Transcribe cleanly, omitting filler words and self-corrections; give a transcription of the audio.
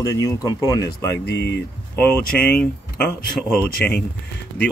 The new components like the oil chain, the